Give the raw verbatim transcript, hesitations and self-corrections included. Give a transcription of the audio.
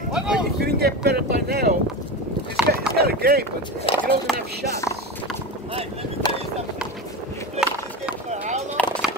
But if you didn't get better by now, he's got, he's got a game, but he doesn't have shots. Mike, let me tell you something. You played this game for how long?